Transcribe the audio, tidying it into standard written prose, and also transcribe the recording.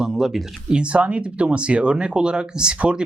Kullanılabilir. İnsani diplomasiye örnek olarak spor